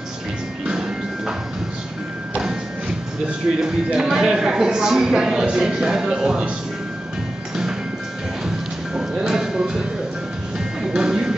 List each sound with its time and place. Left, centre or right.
0.7 s music: centre
3.6 s speech: centre
8.9 s music: centre